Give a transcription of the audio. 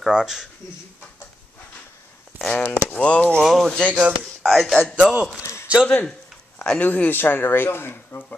Crotch. And whoa, whoa, Jacob! No, children! I knew he was trying to rape. Show me real quick.